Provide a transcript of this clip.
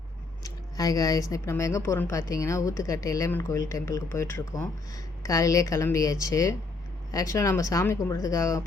Hi guys, இப்போ நம்ம எங்கே போகிறோம்னு பார்த்தீங்கன்னா ஊத்துக்கோட்டை எல்லையம்மன் கோவில் டெம்பிளுக்கு போயிட்டுருக்கோம். காலையிலே கிளம்பியாச்சு. ஆக்சுவலாக நம்ம சாமி கும்பிட்றதுக்காக.